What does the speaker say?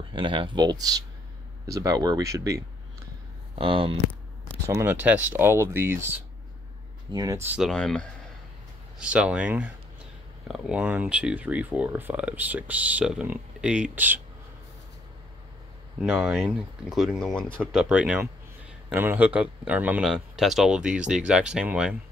And a half volts is about where we should be. So I'm going to test all of these units that I'm selling. Got 1, 2, 3, 4, 5, 6, 7, 8, 9, including the one that's hooked up right now. And I'm going to hook up, or I'm going to test all of these the exact same way.